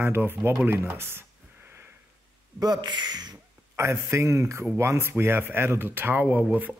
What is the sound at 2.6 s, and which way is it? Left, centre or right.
Speech, right.